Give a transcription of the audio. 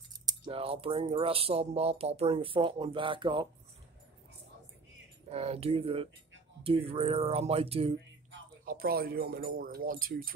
Now I'll bring the rest of them up. I'll bring the front one back up and do the rear. I'll probably do them in order. 1, 2,